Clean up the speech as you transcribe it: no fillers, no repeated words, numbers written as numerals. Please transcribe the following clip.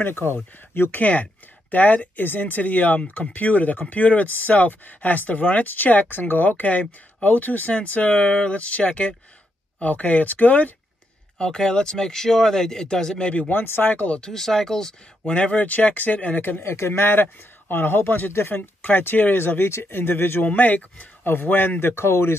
Code. You can't. That is into the computer. The computer itself has to run its checks and go, okay, O2 sensor, let's check it. Okay, it's good. Okay, let's make sure that it does it maybe one cycle or two cycles whenever it checks it, and it can matter on a whole bunch of different criteria of each individual make of when the code is.